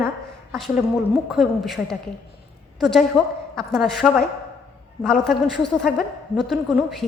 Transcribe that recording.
না আসলে মূল মুখ্য এবং বিষয়টাকে। তো যাই হোক, আপনারা সবাই ভালো থাকবেন, সুস্থ থাকবেন। নতুন কোনো।